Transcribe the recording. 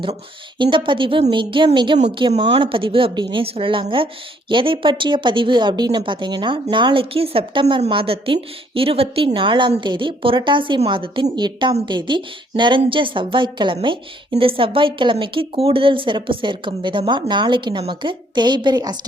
இந்த பதிவு மிக மிக முக்கியமான பதிவு அப்படின்னே சொல்லலாங்க. எதை பற்றிய பதிவு அப்படின்னு பார்த்தீங்கன்னா, நாளைக்கு செப்டம்பர் மாதத்தின் 24ஆம் தேதி, புரட்டாசி மாதத்தின் 8ஆம் தேதி நிறைஞ்ச செவ்வாய்க்கிழமை. இந்த செவ்வாய்க்கிழமைக்கு கூடுதல் சிறப்பு சேர்க்கும் விதமாக நாளைக்கு நமக்கு தேய்பிறை அஷ்டமி.